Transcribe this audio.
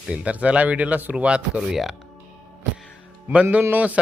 तर चला, व्हिडिओला सुरुवात करूया. बंधूंनो.